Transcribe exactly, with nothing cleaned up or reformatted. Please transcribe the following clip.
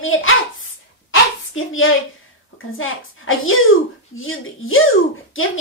Me an S. S, give me a, what comes next? A U, U, U, give me.